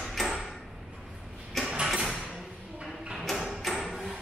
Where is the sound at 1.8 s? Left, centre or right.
Centre.